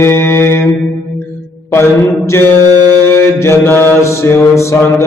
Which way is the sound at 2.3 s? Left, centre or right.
Left.